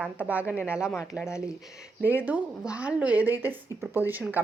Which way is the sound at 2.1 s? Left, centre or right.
Right.